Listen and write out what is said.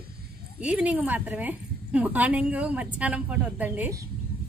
Evening మాత్రమే, morning మధ్యాహ్నం పూట వద్దండి.